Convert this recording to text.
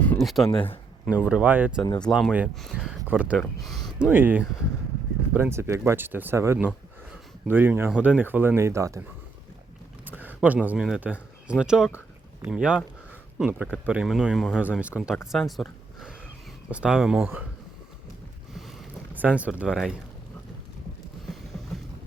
Ніхто не вривається, не взламує квартиру. Ну і, в принципі, як бачите, все видно до рівня години, хвилини і дати. Можна змінити значок, ім'я. Ну, наприклад, перейменуємо його замість контакт-сенсор. Поставимо сенсор дверей.